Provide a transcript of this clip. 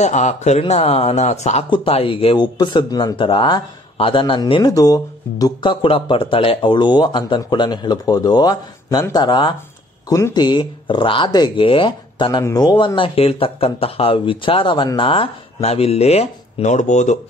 ಆ ಕರ್ಣನ ಸಾಕು ತಾಯಿಗೆ ಒಪ್ಪಿಸಿದ ನಂತರ ಅದನ್ನ ನೆನೆದು ದುಃಖ ಕೂಡ ಪಡ್ತಾಳೆ ಅವಳು ಅಂತ ಕೂಡ ಹೇಳ್ಬೋದು. ನಂತರ ಕುಂತಿ ರಾಧೆಗೆ ತನ್ನ ನೋವನ್ನ ಹೇಳ್ತಕ್ಕಂತಹ ವಿಚಾರವನ್ನ ನಾವಿಲ್ಲಿ ನೋಡ್ಬೋದು.